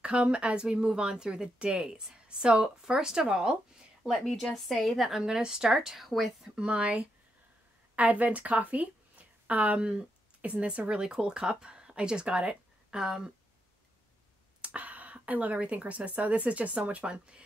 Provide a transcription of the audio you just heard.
Come as we move on through the days. So first of all, let me just say that I'm going to start with my Advent coffee. Isn't this a really cool cup? I just got it. I love everything Christmas, so this is just so much fun.